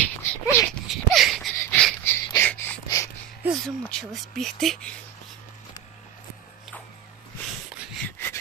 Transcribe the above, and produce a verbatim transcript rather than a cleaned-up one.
Замучилась бігти.